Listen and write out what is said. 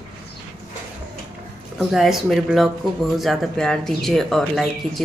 और गाइस, मेरे ब्लॉग को बहुत ज़्यादा प्यार दीजिए और लाइक कीजिए।